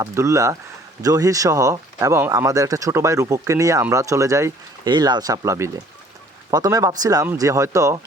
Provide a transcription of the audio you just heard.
আবদুল্লাহ, জহির সহ এবং আমাদের একটা ছোটো ভাই রূপককে নিয়ে আমরা চলে যাই এই লাল শাপলা বিলে। প্রথমে ভাবছিলাম যে হয়তো